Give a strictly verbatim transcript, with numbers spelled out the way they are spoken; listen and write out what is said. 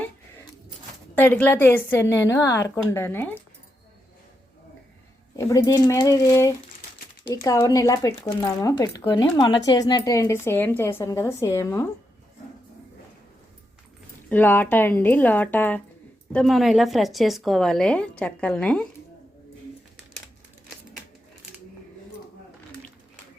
తడికిలా తీస్తాను నేను ఆరకుండానే. ఇప్పుడు దీని మీద ఇది ఈ కవర్ని ఇలా పెట్టుకుందాము. పెట్టుకొని మొన్న చేసినట్టే అండి, సేమ్ చేశాను కదా, సేమ్ లోటా అండి. లోటాతో మనం ఇలా ఫ్రెష్ చేసుకోవాలి చెక్కల్ని.